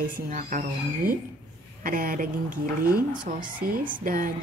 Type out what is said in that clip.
Isi makaroni, ada daging giling, sosis, dan